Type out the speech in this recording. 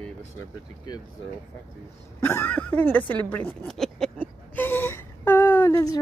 The celebrity kids, they're all fatties. The celebrity kid. Oh, that's